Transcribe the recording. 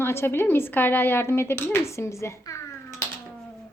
Açabilir miyiz? Kayra, yardım edebilir misin bize?